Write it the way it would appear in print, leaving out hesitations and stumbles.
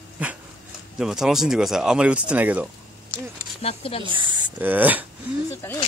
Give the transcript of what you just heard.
でも楽しんでください。あんまり映ってないけど。真っ暗の。映ったね。